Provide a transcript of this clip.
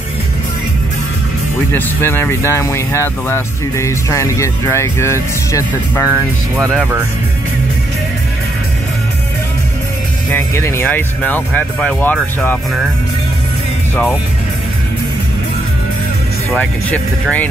We just spent every dime we had the last 2 days trying to get dry goods, shit that burns, whatever. Can't get any ice melt. Had to buy water softener, salt, so I can chip the drain.